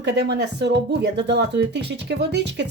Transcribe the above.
Де в мене сироп був, я додала туди трішечки водички.